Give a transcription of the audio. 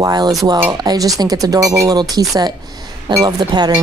While as well. I just think it's adorable little tea set. I love the pattern.